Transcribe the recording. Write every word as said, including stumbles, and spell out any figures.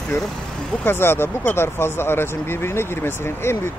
İstiyorum. Bu kazada bu kadar fazla aracın birbirine girmesinin en büyük